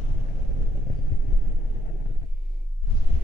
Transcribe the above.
(no speech)